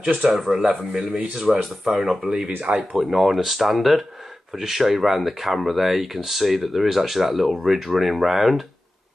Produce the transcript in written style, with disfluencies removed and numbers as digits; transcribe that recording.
Just over 11 millimeters, whereas the phone I believe is 8.9 as standard. If I just show you around the camera there, you can see that there is actually that little ridge running round.